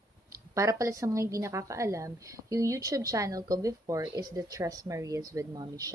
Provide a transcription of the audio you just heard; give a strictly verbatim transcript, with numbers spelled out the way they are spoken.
Para pala sa mga hindi nakakaalam, yung YouTube channel ko before is The Tres Marias with Mommy.